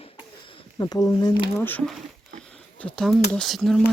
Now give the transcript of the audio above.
На полонину нашу, то там досить нормально.